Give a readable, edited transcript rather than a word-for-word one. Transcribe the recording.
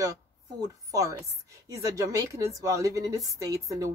Food Forest. He's a Jamaican as well, living in the States, in the